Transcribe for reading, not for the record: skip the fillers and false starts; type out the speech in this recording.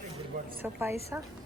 So payasa.